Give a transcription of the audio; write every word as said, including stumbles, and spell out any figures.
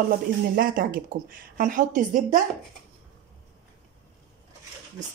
الله بإذن الله هتعجبكم. هنحط الزبدة. بسم.